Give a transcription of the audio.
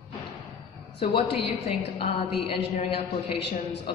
So what do you think are the engineering applications of